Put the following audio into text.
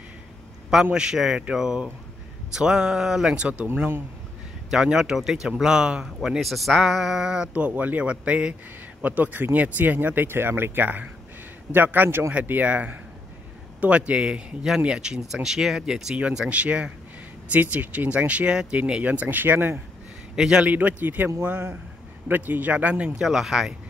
Pab muab share rau txhua leej txhua tus mloog, cov nyob rau teb chaws Nplog uas nej xav xav tuaj ua liaj ua teb, uas tuaj khwv nyiaj txiag nyob teb chaws Amelikas. Nco qab ntsoov hais tias tuaj ces yog niam tsis ntxeev siab ces txiv yuav ntxeev siab, txiv tsis ntxeev siab ces niam yuav ntxeev siab na. Es yog li Duab Ci thiaj muab Duab Ci zaj dab neeg coj los hais.